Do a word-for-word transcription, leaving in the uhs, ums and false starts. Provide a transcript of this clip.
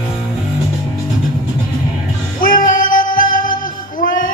We're out of love at the